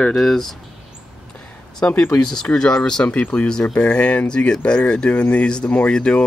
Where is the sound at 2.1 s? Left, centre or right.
Centre.